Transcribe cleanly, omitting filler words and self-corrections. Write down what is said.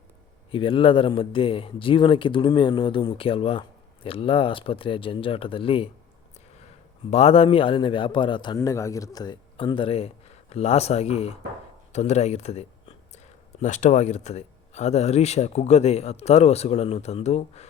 ಇವೆಲ್ಲದರ ಮಧ್ಯೆ ಜೀವನಕ್ಕೆ ದುಡಿಮೆ ಅನ್ನೋದು ಮುಖ್ಯ ಅಲ್ವಾ? ಎಲ್ಲ ಆಸ್ಪತ್ರೆಯ ಜಂಜಾಟದಲ್ಲಿ ಬಾದಾಮಿ ಹಾಲಿನ ವ್ಯಾಪಾರ ತಣ್ಣಗಾಗಿರುತ್ತದೆ. ಅಂದರೆ ಲಾಸಾಗಿ ತೊಂದರೆ ಆಗಿರ್ತದೆ, ನಷ್ಟವಾಗಿರ್ತದೆ. ಆದರೆ ಹರೀಶ ಕುಗ್ಗದೆ ಹತ್ತಾರು ಹಸುಗಳನ್ನು ತಂದು.